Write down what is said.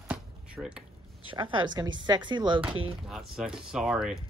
Trick. I thought it was going to be sexy Loki. Not sexy. Sorry.